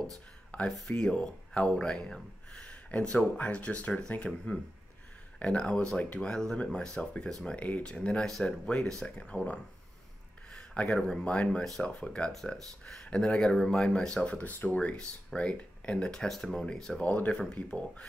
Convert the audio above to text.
I feel how old I am. And so I just started thinking, And I was like, do I limit myself because of my age? And then I said, wait a second, hold on. I got to remind myself what God says. And then I got to remind myself of the stories, right? And the testimonies of all the different people.